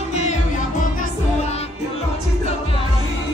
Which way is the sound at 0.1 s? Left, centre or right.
Left.